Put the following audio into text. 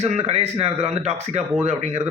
வந்து கடைசி நேரத்தில் வந்து டாக்ஸிக்காக போகுது அப்படிங்கிறது.